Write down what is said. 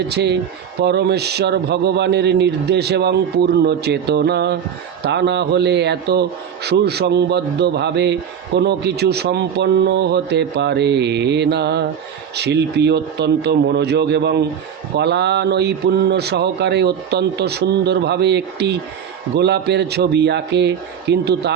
রয়েছে পরমেশ্বর ভগবানের নির্দেশ এবং পূর্ণ চেতনা। তা না হলে এত সুসংবদ্ধভাবে কোনো কিছু সম্পন্ন হতে পারে না। শিল্পী অত্যন্ত মনোযোগ এবং কলা নৈপুণ্য সহকারে অত্যন্ত সুন্দরভাবে একটি গোলাপের ছবি আঁকে, কিন্তু।